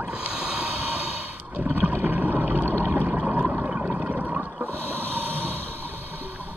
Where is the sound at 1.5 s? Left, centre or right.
Right.